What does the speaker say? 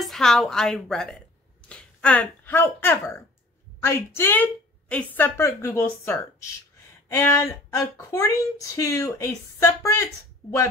Is how I read it. However, I did a separate Google search, and according to a separate website,